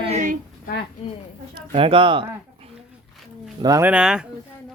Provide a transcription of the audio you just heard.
ไป งั้นก็ ระวังด้วยนะ